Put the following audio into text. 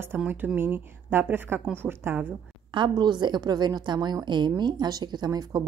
Tá muito mini, dá pra ficar confortável. A blusa eu provei no tamanho M, achei que o tamanho ficou bom.